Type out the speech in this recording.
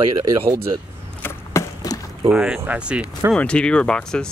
It holds it. Ooh. I see. Remember when TV were boxes?